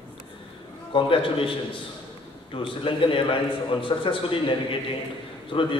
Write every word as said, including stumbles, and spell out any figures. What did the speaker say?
Congratulations to SriLankan Airlines on successfully navigating through this.